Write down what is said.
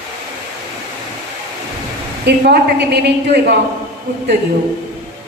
এরপর তাকে মেমেন্টো এবং উত্তরীয়।